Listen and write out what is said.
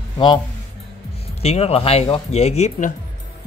Ngon, tiếng rất là hay các bác, dễ ghép nữa.